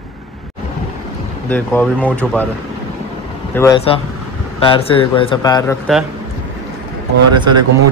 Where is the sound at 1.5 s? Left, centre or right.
Centre.